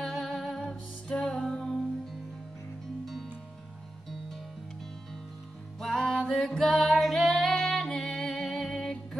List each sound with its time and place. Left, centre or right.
0.0 s music: centre
5.8 s music: centre
6.3 s music: left
6.6 s music: centre